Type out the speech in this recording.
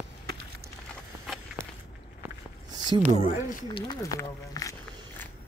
Subaru. Oh, I didn't see these windows were open.